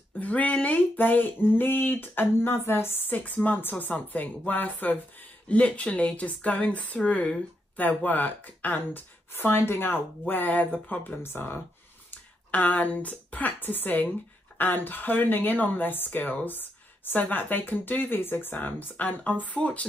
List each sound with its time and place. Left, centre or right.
0.2 s a woman's voice: left
8.0 s a woman's voice: left
11.2 s a woman's voice: left
12.1 s a woman's voice: left